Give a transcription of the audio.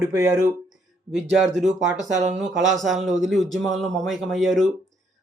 ఓడిపోయారు. విద్యార్థులు పాఠశాలలను, కళాశాలలను వదిలి ఉద్యమాల్లో మమేకమయ్యారు.